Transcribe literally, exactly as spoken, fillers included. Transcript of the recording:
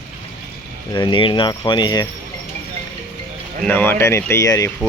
નીણ નાખવાની છે, એના માટેની તૈયારી ફૂલ.